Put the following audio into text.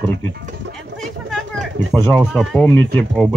Крутить. И, пожалуйста, помните об